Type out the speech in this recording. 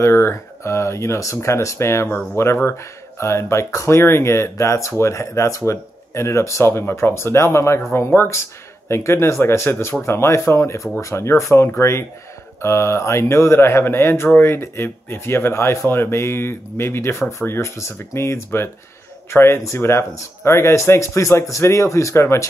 You know, some kind of spam or whatever. And by clearing it, that's what ended up solving my problem. So now my microphone works. Thank goodness. Like I said, this worked on my phone. If it works on your phone, great. I know that I have an Android. If you have an iPhone, it may be different for your specific needs, but try it and see what happens. All right, guys, thanks. Please like this video. Please subscribe to my channel.